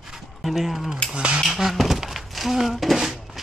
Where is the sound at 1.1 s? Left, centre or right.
Right.